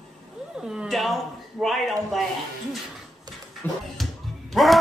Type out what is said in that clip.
Don't write on that.